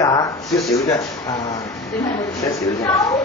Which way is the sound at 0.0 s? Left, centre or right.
Centre.